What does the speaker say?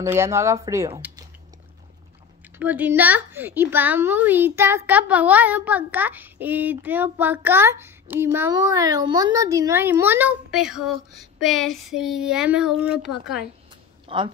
Cuando ya no haga frío. Patinar y vamos a ir acá para abajo, para acá, y tengo para acá, y vamos a los monos, y no hay monos, pero pues es mejor uno para acá.